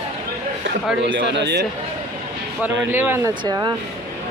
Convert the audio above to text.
અળવી સરસ છે. પરવળ લેવાના છે, હા.